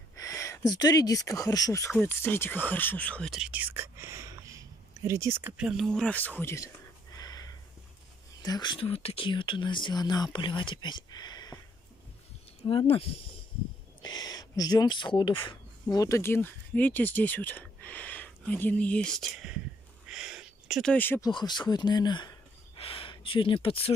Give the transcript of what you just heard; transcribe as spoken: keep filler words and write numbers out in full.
Зато редиска хорошо всходит. Смотрите, как хорошо всходит редиска. Редиска прям на ура всходит. Так что вот такие вот у нас дела. Надо поливать опять. Ладно. Ждем всходов. Вот один. Видите, здесь вот один есть. Что-то вообще плохо всходит, наверное. Сегодня подсажу.